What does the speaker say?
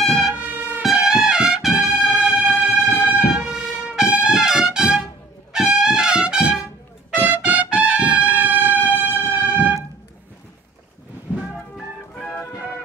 (no speech)